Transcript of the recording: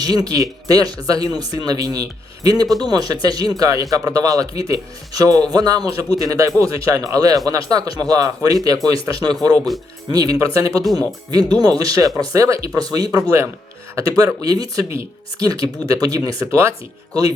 Жінки теж загинув син на війні. Він не подумав, що ця жінка, яка продавала квіти, що вона може бути, не дай Бог, звичайно, але вона ж також могла хворіти якоюсь страшною хворобою. Ні, він про це не подумав. Він думав лише про себе і про свої проблеми. А тепер уявіть собі, скільки буде подібних ситуацій, коли